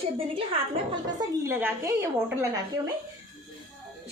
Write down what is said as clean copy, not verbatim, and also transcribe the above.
Shape देने के लिए हाथ में हल्का सा घी लगा के या वाटर लगा के उन्हें।